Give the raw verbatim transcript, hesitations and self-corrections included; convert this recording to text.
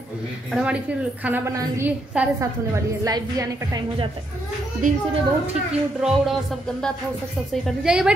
और हमारी फिर खाना बना लिए, साढ़े सात होने वाली है, लाइव भी आने का टाइम हो जाता है। दिन से मैं बहुत ठीक की हूँ, ड्रॉ उड़ाव सब गंदा था वो सब सब सही कर दी। जाइए।